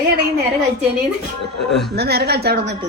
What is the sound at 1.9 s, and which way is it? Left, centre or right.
Speech, right.